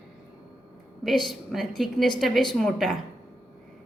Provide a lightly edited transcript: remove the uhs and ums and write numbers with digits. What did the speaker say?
বেশ মানে থিকনেসটা বেশ মোটা।